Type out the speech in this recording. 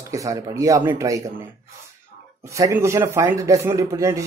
के सारे पार्ट, ये आपने ट्राई करने हैं। सेकंड क्वेश्चन है find the decimal representation.